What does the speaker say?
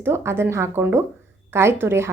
ಅದನ್ನು ಹಾಕ್ಕೊಂಡು ಕಾಯಿ ತುರಿ.